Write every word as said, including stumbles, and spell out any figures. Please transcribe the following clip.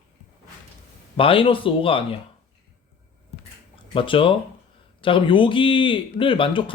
마이너스 오가 아니야. 맞죠? 자, 그럼 여기를 만족.